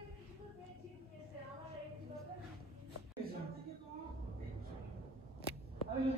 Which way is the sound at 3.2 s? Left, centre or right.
Right.